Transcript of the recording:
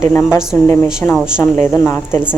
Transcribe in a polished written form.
Numbers ఉండే machine అవసరం లేదు నాకు తెలిసిన.